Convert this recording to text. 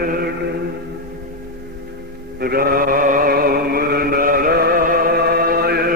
Ram Narayan.